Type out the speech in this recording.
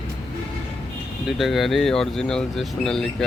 দুইটা গাড়ি অরিজিনাল যে সোনালিকা।